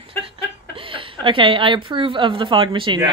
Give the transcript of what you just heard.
Okay, I approve of the fog machine.